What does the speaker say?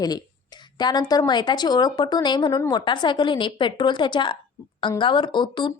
केले. त्यानंतर मयताची ओळख पटू नये म्हणून मोटारसायकलीने पेट्रोल त्याच्या अंगावर ओतून.